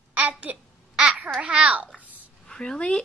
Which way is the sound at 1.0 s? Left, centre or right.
Centre.